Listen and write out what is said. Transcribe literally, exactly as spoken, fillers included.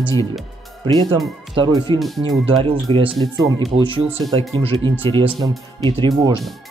Армадильо. При этом второй фильм не ударил в грязь лицом и получился таким же интересным и тревожным.